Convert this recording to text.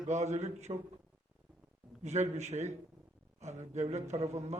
Gazilik çok güzel bir şey. Hani devlet tarafından.